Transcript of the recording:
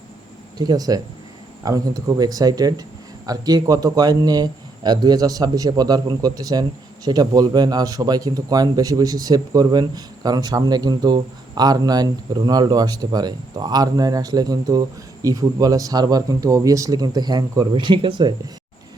ঠিক আছে, আমি কিন্তু খুব এক্সাইটেড। আর কে কত কয়েন নিয়ে 2026-এ পদার্পণ করতেছেন সেটা বলবেন। আর সবাই কিন্তু কয়েন বেশি বেশি সেভ করবেন, কারণ সামনে কিন্তু R9 Ronaldo আসতে পারে। তো R9 আসলে কিন্তু ই ফুটবলের সার্ভার কিন্তু অবভিয়াসলি কিন্তু হ্যাং করবে, ঠিক আছে।